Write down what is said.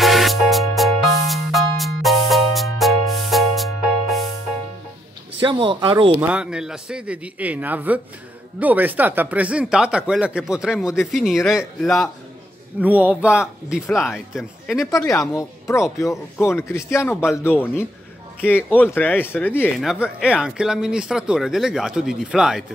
Siamo a Roma, nella sede di ENAV, dove è stata presentata quella che potremmo definire la nuova D-Flight, e ne parliamo proprio con Cristiano Baldoni, che oltre a essere di ENAV è anche l'amministratore delegato di D-Flight.